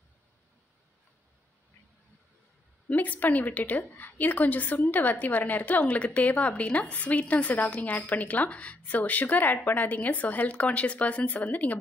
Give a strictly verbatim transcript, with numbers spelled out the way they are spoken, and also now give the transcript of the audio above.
Mix பண்ணி விட்டுட்டு இது கொஞ்சம் சுண்டை வற்றி வர நேரத்தில் உங்களுக்கு தேவை அப்படின்னா ஸ்வீட்னஸ் ஏதாவது நீங்கள் ஆட் பண்ணிக்கலாம். So sugar add பண்ணாதீங்க. So health conscious பர்சன்ஸை வந்து நீங்கள்.